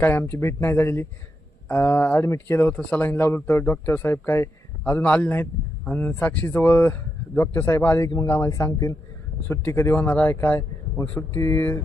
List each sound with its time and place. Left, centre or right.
0.0 s speech: left
4.9 s speech: centre
8.4 s speech: left